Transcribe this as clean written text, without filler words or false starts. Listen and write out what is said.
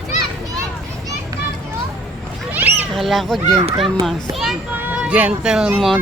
Kala ko gentleman. Gentleman.